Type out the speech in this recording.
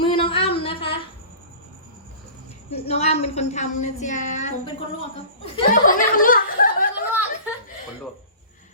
มือน้องอ้ำนะคะ น้องอ้ำเป็นคนทำนะจ๊ะ ผมเป็นคนลวกครับ ผมเป็นคนลวก คนลวก